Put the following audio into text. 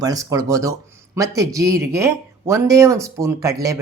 ಬಳಸ್ಕೊಳ್ಬೋದು. ಮತ್ತು ಜೀರಿಗೆ, ಒಂದೇ ಒಂದು ಸ್ಪೂನ್ ಕಡಲೆ.